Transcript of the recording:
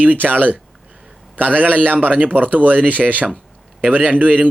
ജീവിച്ച ആൾ കഥകളെല്ലാം പറഞ്ഞ് പുറത്തു പോയതിന് ശേഷം ഇവർ രണ്ടുപേരും.